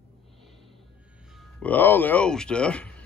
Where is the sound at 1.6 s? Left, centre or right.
Centre.